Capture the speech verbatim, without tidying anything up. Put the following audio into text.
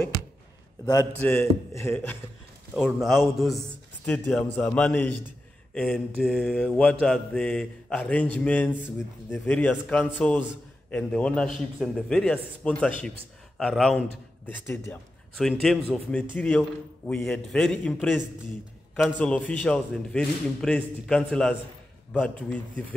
That uh, on how those stadiums are managed and uh, what are the arrangements with the various councils and the ownerships and the various sponsorships around the stadium. So in terms of material, we had very impressed the council officials and very impressed the councillors, but with the